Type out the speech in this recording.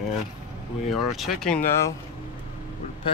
And we are checking now.